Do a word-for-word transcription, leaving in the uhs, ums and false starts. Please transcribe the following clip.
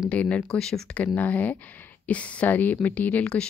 Container को shift करना है, इस सारी मटेरियल को।